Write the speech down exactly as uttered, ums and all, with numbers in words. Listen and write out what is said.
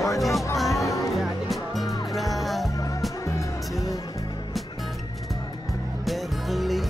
Honey, I cry too. Better believe.